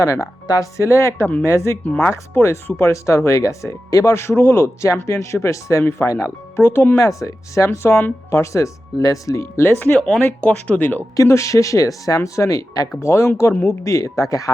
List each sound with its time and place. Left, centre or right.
0.0 s speech: left
4.1 s speech: left
6.6 s speech: left
7.0 s speech: left
8.3 s speech: left
9.9 s speech: centre; by 11.0 s left
11.2 s speech: left
13.0 s speech: left